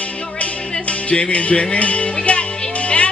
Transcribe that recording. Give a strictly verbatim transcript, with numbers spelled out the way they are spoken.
You all ready for this? Jamie and Jamie. We got a